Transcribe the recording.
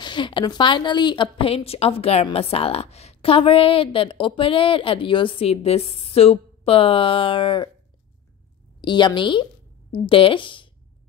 And finally, a pinch of garam masala. Cover it, then open it, and you'll see this super yummy dish.